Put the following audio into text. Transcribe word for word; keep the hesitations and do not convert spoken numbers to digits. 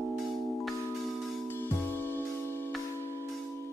(no speech)